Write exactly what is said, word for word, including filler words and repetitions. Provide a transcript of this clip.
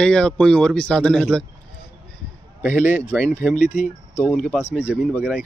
है या कोई और भी साधन है? मतलब पहले ज्वाइंट फैमिली थी तो उनके पास में ज़मीन वगैरह।